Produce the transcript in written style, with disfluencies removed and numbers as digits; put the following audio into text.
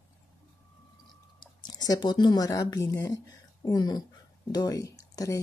Se pot număra bine 1, 2, 3.